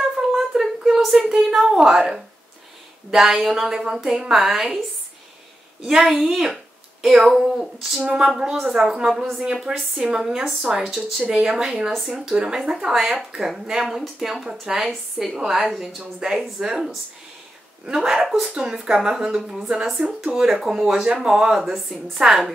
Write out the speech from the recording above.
Tava lá tranquila, eu sentei na hora. Daí eu não levantei mais. E aí eu tinha uma blusa, tava com uma blusinha por cima, minha sorte, eu tirei e amarrei na cintura. Mas naquela época, né, muito tempo atrás, sei lá, gente, uns 10 anos, não era costume ficar amarrando blusa na cintura, como hoje é moda, assim, sabe?